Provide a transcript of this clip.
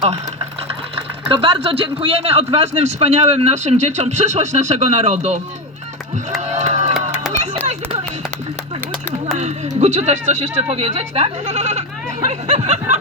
O. To bardzo dziękujemy odważnym, wspaniałym naszym dzieciom, przyszłość naszego narodu. Guciu też coś jeszcze powiedzieć, tak?